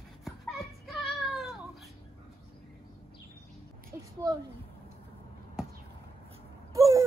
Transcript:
Let's go! Explosion. Boom!